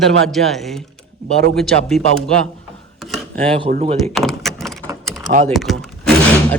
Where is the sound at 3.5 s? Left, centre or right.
Centre.